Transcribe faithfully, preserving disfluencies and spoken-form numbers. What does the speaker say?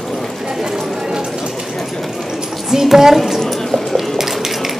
Zibert.